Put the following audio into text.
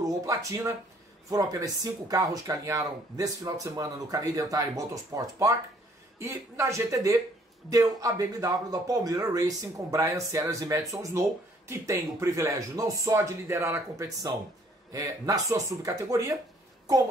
Ou platina. Foram apenas 5 carros que alinharam nesse final de semana no Canadian Tire Motorsport Park. E na GTD deu a BMW da Paul Miller Racing com Bryan Sellers e Madison Snow, que tem o privilégio não só de liderar a competição na sua subcategoria, como